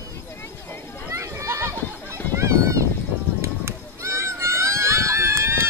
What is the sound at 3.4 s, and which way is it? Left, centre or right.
Run, right.